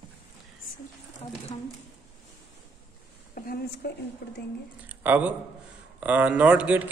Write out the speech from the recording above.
Sir, अब हम इसको इनपुट देंगे। अब not gate.